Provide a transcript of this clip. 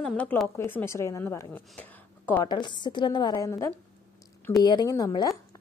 നമ്മൾ clock vice measure ചെയ്യുന്നതെന്ന് പറഞ്ഞു. ക്വാർട്ടർ സിസ്റ്റത്തിലെന്ന് പറയുന്നത് ബിയറിങ് നമ്മൾ